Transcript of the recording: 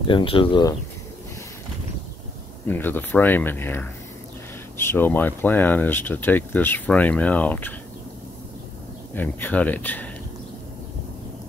Into the frame in here. So my plan is to take this frame out and cut it.